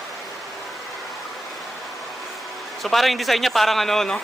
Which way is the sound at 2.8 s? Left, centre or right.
Centre.